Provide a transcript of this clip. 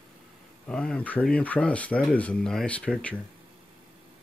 I am pretty impressed. That is a nice picture.